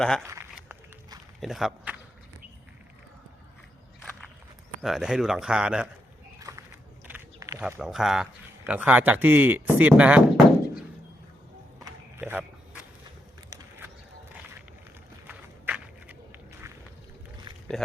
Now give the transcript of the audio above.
นะฮะ นี่นะครับ เดี๋ยวให้ดูหลังคานะฮะ นะครับหลังคาจากที่ซีดนะฮะ นี่ครับ